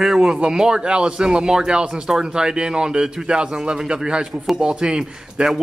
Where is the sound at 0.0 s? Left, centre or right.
Centre.